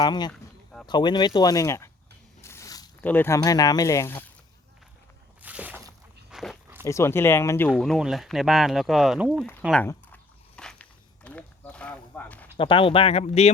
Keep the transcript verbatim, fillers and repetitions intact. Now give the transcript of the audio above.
ปั๊มไงเขาเว้นไว้ตัวหนึ่งอ่ะ ก็เลยทำให้น้ำไม่แรงครับ ไอ้ส่วนที่แรงมันอยู่นู่นเลยในบ้านแล้วก็นู่นข้างหลัง อันนี้ปลาปลาหมู่บ้าน ประปาหมู่บ้านครับดี